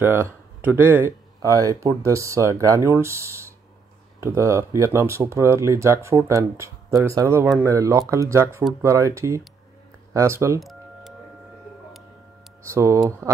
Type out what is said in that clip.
Today I put this granules to the Vietnam Superearly jackfruit, and there is another one, a local jackfruit variety as well. So